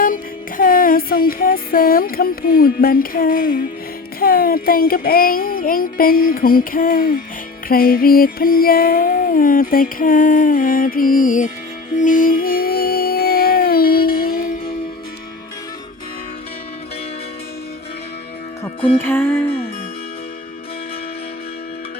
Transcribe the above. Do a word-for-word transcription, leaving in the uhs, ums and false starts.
ม ข้าส่งข้าเสริมคำพูดบ้านข้า ข้าแต่งกับเอ็ง เอ็งเป็นของข้า ใครเรียกพัญญา แต่ข้าเรียกเมีย ขอบคุณค่ะ